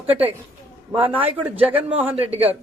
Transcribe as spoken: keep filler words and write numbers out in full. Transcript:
ఒకటే, మా నాయకుడు జగన్మోహన్ రెడ్డి గారు.